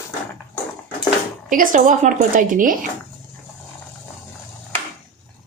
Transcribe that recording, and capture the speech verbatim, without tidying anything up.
ಈಗ stove off ಮಾಡ್ಕೊಳ್ತಾ ಇದ್ದೀನಿ.